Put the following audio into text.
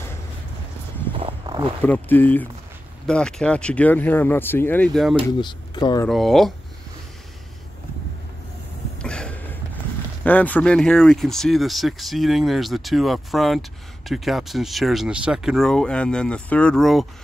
Open up the back hatch again here. I'm not seeing any damage in this car at all. And from in here we can see the six seating. There's the two up front, two captain's chairs in the second row, and then the third row.